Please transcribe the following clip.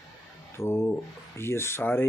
तो ये सारे।